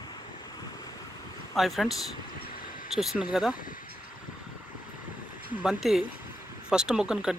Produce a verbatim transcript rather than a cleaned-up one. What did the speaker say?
Hi friends, చూస్తున్నారు కదా, బంతి ఫస్ట్ మొక్కను కట్.